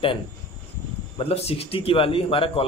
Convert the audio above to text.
10, मतलब 60 की वाली हमारा कॉलम।